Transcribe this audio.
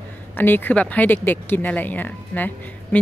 อันนี้คือแบบให้เด็กๆกินอะไรเงี้ยนะ